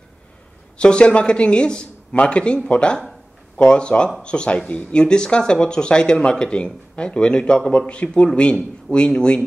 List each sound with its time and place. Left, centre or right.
0.7 s speech: centre